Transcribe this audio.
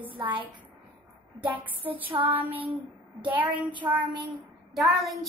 Like Dexter Charming, Daring Charming, Darling.